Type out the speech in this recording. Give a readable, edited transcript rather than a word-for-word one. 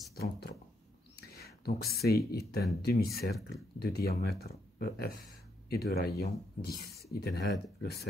33. Donc C est un demi-cercle de diamètre EF et de rayon 10. إذن هذا le.